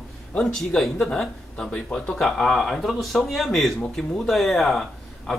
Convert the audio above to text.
antiga ainda, né? Também pode tocar. A introdução é a mesma, o que muda é a